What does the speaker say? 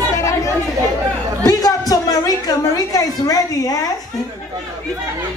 Big up to Marika. Marika is ready, eh?